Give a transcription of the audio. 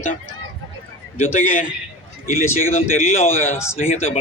ಜೊತೆಗೆ ಇಲ್ಲಿ ಸಿಗದಂಥ ಎಲ್ಲ ಸ್ನೇಹಿತ.